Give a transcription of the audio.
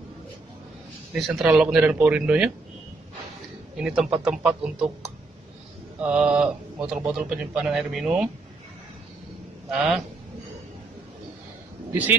Ini central locknya dan power window-nya. Ini tempat-tempat untuk botol-botol penyimpanan air minum. Nah, di sini.